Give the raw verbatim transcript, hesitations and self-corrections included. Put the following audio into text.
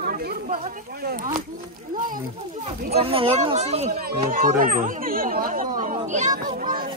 यो पुरै गयो।